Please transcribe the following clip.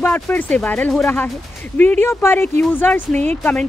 बार फिर से वायरल हो रहा है। वीडियो पर एक यूजर्स ने कमेंट।